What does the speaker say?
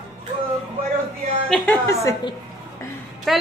Buenos días. Sí.